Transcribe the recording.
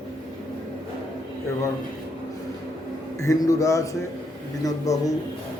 এবার হিন্দুদা আছে, বিনোদবাবু।